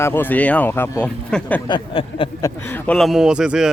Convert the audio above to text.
โพสีเอ้าครับผม คนละหมู่ซื่อๆ